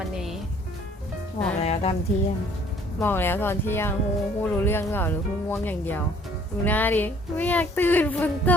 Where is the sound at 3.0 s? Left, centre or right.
Centre.